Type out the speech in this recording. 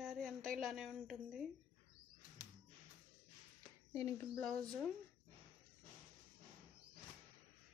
శారీ అంతా ఇలానే ఉంటుంది. దీనికి బ్లౌజు.